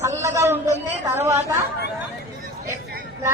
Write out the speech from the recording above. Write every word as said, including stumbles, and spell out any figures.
చల్లగా ఉంటుంది. తర్వాత.